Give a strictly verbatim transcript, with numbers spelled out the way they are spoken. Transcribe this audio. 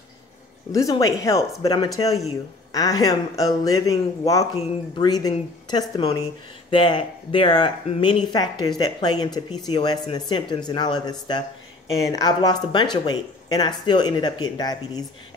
Losing weight helps, but I'm gonna tell you, I am a living, walking, breathing testimony that there are many factors that play into P C O S and the symptoms and all of this stuff. And I've lost a bunch of weight and I still ended up getting diabetes.